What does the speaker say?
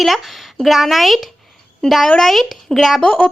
শিলা granite, diorite, গ্র্যাবো ও।